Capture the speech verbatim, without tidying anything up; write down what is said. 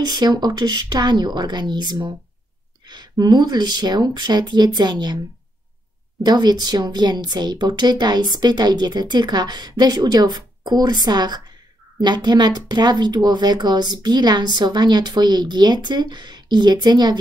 Się oczyszczaniu organizmu. Módl się przed jedzeniem. Dowiedz się więcej, poczytaj, spytaj dietetyka, weź udział w kursach na temat prawidłowego zbilansowania Twojej diety i jedzenia.